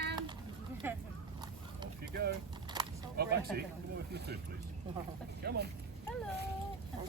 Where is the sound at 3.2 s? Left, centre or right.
Right.